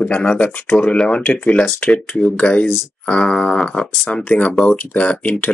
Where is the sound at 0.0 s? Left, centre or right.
Left.